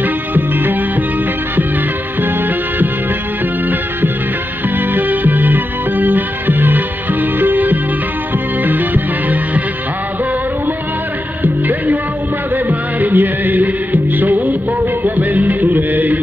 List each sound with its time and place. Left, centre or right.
0.0 s music: right
4.7 s music: right
11.4 s music: right